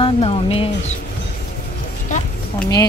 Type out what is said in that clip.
Ладно, умеешь. Что? Умеешь.